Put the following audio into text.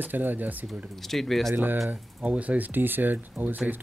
தான் ஜாஸ்தி போய்ட்டு இருக்கு. Street verse. அதில் over size T-shirt, over size.